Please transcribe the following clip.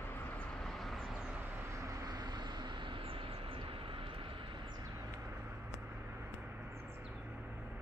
(no speech)